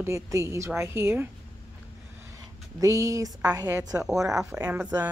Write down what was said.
Did these right here. These I had to order off of Amazon.